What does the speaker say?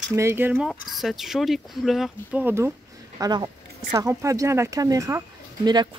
Mais également cette jolie couleur bordeaux. Alors, ça rend pas bien la caméra, mais la